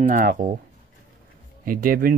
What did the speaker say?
Na ako ni Devin.